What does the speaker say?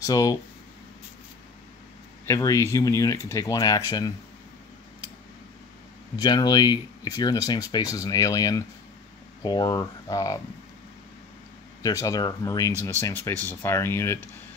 So every human unit can take one action. Generally, if you're in the same space as an alien, or there's other Marines in the same space as a firing unit,